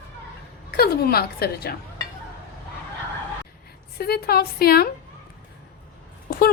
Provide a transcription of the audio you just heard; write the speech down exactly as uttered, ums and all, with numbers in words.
Kalıbıma aktaracağım. Size tavsiyem